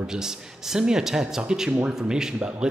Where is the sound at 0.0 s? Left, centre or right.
Centre.